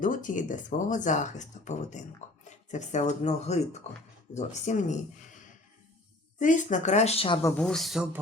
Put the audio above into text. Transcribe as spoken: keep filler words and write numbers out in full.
Її для свого захисту, павутинку. Це все одно гидко. Зовсім ні. Звісно, краще, аби був собакою.